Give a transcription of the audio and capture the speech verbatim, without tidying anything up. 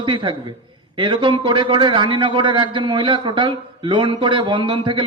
চলতেই থাকবে। এরকম করে করে রানীনগরের একজন মহিলা টোটাল লোন করে বন্ধন থেকে।